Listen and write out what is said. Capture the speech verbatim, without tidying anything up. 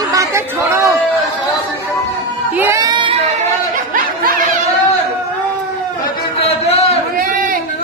बातें छोड़ो। ये। ये।